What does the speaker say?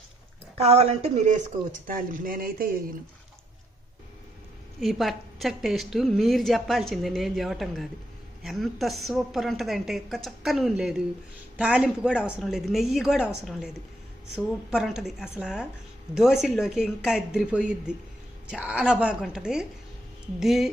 కావాలంటే మీరు వేసుకోవచ్చు తాలింపు, నేనైతే వేయను. ఈ పచ్చడి టేస్ట్ మీరు చెప్పాల్సిందే, నేను చెప్పటం కాదు. ఎంత సూపర్ ఉంటుందంటే ఒక్క చుక్క నూనె లేదు, తాలింపు కూడా అవసరం లేదు, నెయ్యి కూడా అవసరం లేదు. సూపర్ ఉంటుంది అసలు. దోశల్లోకి ఇంకా అదిరిపోయిద్ది, చాలా బాగుంటుంది.